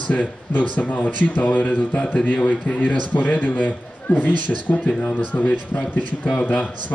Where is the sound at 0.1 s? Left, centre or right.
Left.